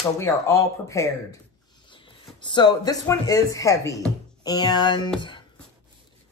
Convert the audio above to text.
So we are all prepared. So this one is heavy, and